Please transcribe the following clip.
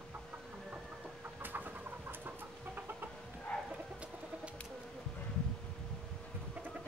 (no speech)